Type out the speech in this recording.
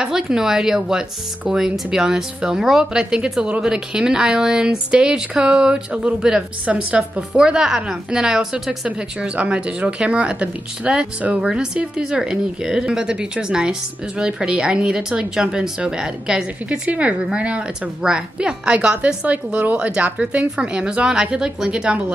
I have like no idea what's going to be on this film roll, but I think it's a little bit of Cayman Islands, Stagecoach, a little bit of some stuff before that, I don't know. And then I also took some pictures on my digital camera at the beach today, so we're gonna see if these are any good. But the beach was nice. It was really pretty. I needed to like jump in so bad. Guys, if you could see my room right now, it's a wreck. But yeah, I got this like little adapter thing from Amazon. I could like link it down below.